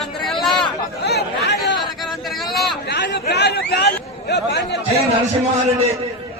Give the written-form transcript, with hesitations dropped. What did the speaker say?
G Narasimha Reddy.